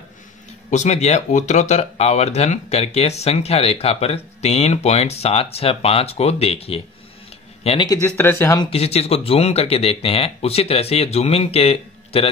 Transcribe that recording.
उसमें दिया है उत्तरोत्तर आवर्धन करके संख्या रेखा पर 3.765 को देखिए। यानी कि जिस तरह से हम किसी चीज को जूम करके देखते हैं उसी तरह से ये जूमिंग के तरह।